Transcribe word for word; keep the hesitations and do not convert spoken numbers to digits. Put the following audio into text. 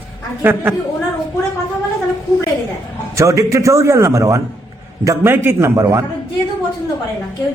আর কেউ যদি ওনার উপরে কথা বলে তাহলে খুব রেগে যায়। So dictatorial number one, dogmatic number one. কারণ জেদও পছন্দ করে না কেউ।